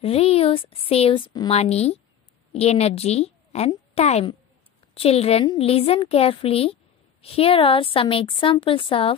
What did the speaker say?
Reuse saves money, energy and time. Children, listen carefully. Here are some examples of